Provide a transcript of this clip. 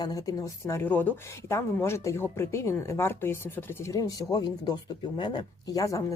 Негативного сценарію роду, і там ви можете його пройти. Він вартує 730 гривень, всього він в доступі у мене, і я з вами.